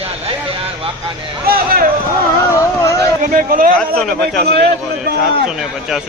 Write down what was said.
750 રૂપિયાનો ભાવ છે, 750.